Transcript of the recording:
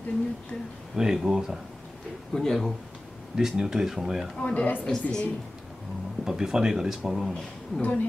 The neuter. Where he goes ah? Only at home. This neuter is from where? Oh, the SPCA. Oh, but before they got this problem or not? No. Don't.